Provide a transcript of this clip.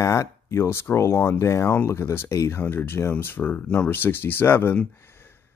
You'll scroll on down. Look at this, 800 gems for number 67.